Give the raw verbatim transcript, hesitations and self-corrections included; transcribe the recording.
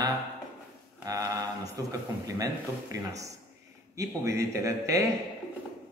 а, нощувка комплимент тук при нас. И победителят е...